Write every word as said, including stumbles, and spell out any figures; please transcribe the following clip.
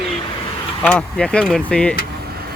อ๋อแยกเครื่องหมื่นสี่